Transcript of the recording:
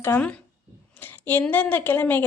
வணக்கம். எந்தெந்த கிழமைகள்?